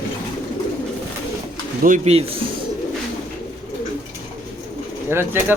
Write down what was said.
দুই পিস। এটা চেকার।